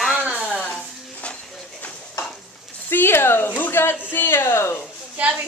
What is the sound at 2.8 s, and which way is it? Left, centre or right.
Speech, left.